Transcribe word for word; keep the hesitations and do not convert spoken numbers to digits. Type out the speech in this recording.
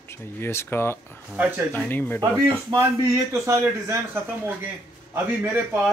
अच्छा, ये इसका अच्छा जी, लाइनिंग में अभी उस्मान भी ये तो सारे डिजाइन खत्म हो गए। अभी मेरे पास।